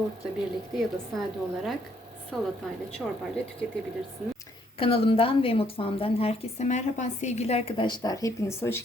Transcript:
Yoğurtla birlikte ya da sade olarak salatayla, çorbayla tüketebilirsiniz. Kanalımdan ve mutfağımdan herkese merhaba sevgili arkadaşlar. Hepiniz hoş